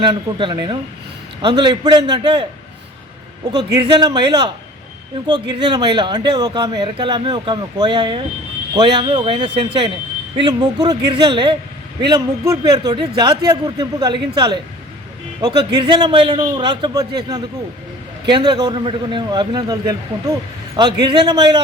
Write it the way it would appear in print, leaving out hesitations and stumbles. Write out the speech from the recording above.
అనుకుంటున్నాను నేను. అందులో ఇప్పుడు ఏంటంటే ఒక గిరిజన మహిళ ఇంకో గిరిజన మహిళ, అంటే ఒక ఆమె ఎరకలామె, ఒక ఆమె కోయామె, ఒక ఆయన సెన్సైనే, వీళ్ళు ముగ్గురు గిరిజనులే. వీళ్ళ ముగ్గురు పేరుతోటి జాతీయ గుర్తింపు కలిగించాలి. ఒక గిరిజన మహిళను రాష్ట్రపతి చేసినందుకు కేంద్ర గవర్నమెంట్కు నేను అభినందనలు తెలుపుకుంటూ ఆ గిరిజన మహిళ.